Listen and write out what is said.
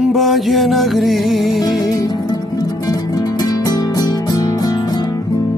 Ballena gris.